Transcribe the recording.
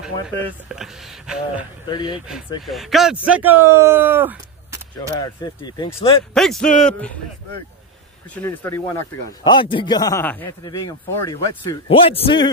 Fuentes, 38 Conseco. Conseco! Joe Howard, 50, pink slip. Pink slip! Respect. Christian Nunes, 31, octagon. Octagon. Anthony Bingham, 40, wetsuit. Wetsuit!